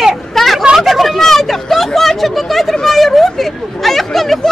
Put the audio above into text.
Так, руки тримайте! Хто хоче, то той тримає руки, а як хто не хоче.